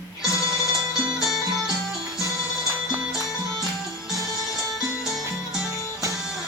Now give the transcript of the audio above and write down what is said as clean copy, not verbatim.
(no speech)